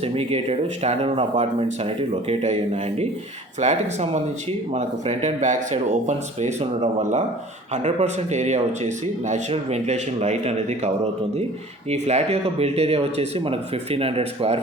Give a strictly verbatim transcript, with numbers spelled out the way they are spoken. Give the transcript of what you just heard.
Semi gated standard apartments అనేవి locate అయి ఉన్నాయండి. ఫ్లాట్కి సంబంధించి మనకు front and back side open space ఉండడం వల్ల hundred percent area వచ్చేసి natural ventilation light అనేది కవర్ అవుతుంది. ఈ ఫ్లాట్ యొక్క బిల్ట్ ఏరియా వచ్చేసి మనకు fifteen hundred square.